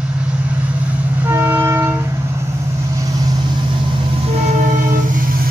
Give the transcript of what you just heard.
(no speech)